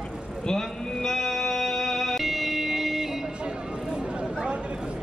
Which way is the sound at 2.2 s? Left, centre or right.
Centre.